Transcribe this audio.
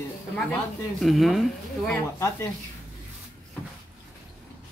Tomate. Cebolla. Aguacate.